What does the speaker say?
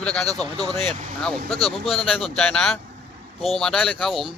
บริการจะส่งให้ทั่วประเทศนะครับผมถ้าเกิดเพื่อนๆท่านใดสนใจนะ โทรมาได้เลยครับผม